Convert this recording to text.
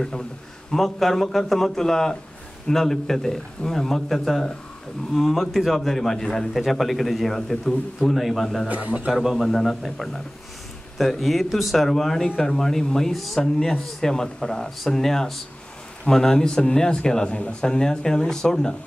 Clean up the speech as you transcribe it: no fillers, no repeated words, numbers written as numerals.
कृष्ण म्हणतो. मग कर्म करतं मग तुला न लिप्यते, मग ती जबाबदारी माझी झाली, त्याच्या पलीकडे जे व्हाल ते तू नाही बांधला जाणार, मग कर्मबंधनात नाही पडणार. तर ये तू सर्वाणी कर्माणी मयी संन्यास्य मत्परा, संन्यास, मनाने संन्यास केला सांगितला. संन्यास केला म्हणजे सोडणं.